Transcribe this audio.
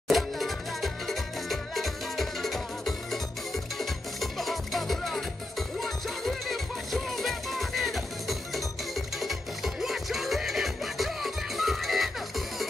Watch out really for J'ouvert morning. Watch out really for J'ouvert morning.